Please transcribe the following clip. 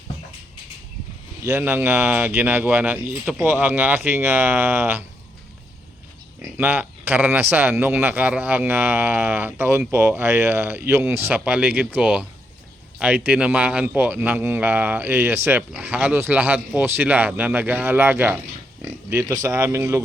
Yan ang ginagawa na. Ito po ang aking na karanasan nung nakaraang taon po ay yung sa paligid ko ay tinamaan po ng ASF. Halos lahat po sila na nag-aalaga dito sa aming lugar.